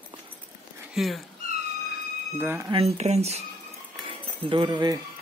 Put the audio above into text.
Here the entrance doorway.